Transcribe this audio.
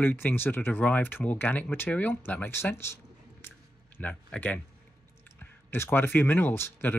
Include things that are derived from organic material. That makes sense. No, again, there's quite a few minerals that are